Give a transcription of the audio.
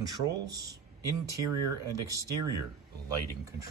Controls, interior and exterior lighting controls.